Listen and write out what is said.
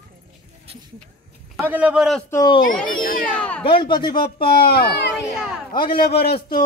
अगले बरस तो गणपति बप्पा, अगले बरस तो।